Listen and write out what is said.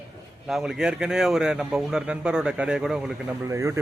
நான் உங்களுக்கு ஏற்கனவே ஒரு நம்ம இன்னொரு நண்பரோட கடையை கூட உங்களுக்கு நம்மளோட யூடியூப்.